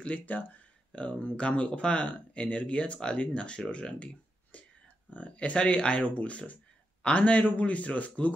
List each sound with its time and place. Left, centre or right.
0.0 s speech: left